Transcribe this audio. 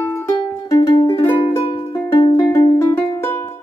(no speech)